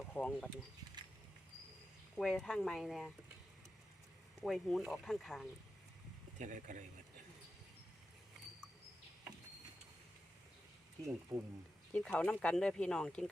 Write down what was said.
ของบัดนี้ อวยทางใหม่แหน่ อวยหูนออกทางข้าง จั่งใดก็ได้หมด กิ้งปุ่ม กินข้าวนำกันเด้อพี่น้อง กิน